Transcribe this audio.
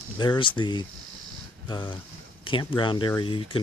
There's the campground area. You can